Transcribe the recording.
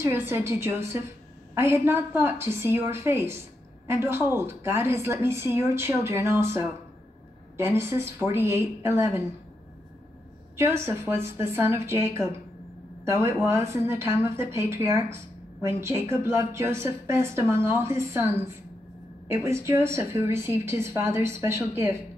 Israel said to Joseph, "I had not thought to see your face, and behold, God has let me see your children also." Genesis 48:11. Joseph was the son of Jacob. Though it was in the time of the patriarchs, when Jacob loved Joseph best among all his sons, it was Joseph who received his father's special gift.